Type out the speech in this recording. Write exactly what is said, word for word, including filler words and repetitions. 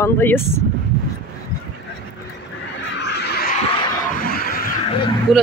Andayız. Burası.